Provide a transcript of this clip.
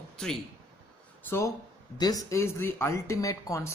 3. So this is the ultimate concept.